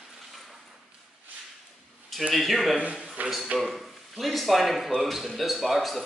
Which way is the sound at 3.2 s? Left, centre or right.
Right.